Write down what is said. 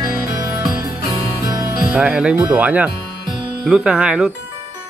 Đấy, em lấy nút đỏ nhá. Nút thứ hai, nút.